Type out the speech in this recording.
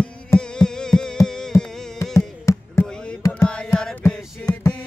রে, রইব না আর বেশি।